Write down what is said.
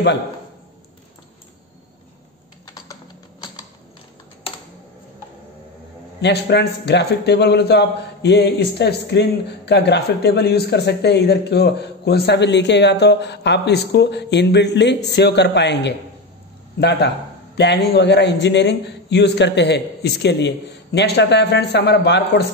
Next friends graphic table बोले तो आप ये इस टाइप स्क्रीन का graphic table use कर सकते हैं। इधर कौन सा भी लिखेगा तो आप इसको इनबिल्टली सेव कर पाएंगे। डाटा प्लानिंग वगैरह इंजीनियरिंग यूज करते हैं इसके लिए। नेक्स्ट आता है फ्रेंड्स हमारा बार कोड।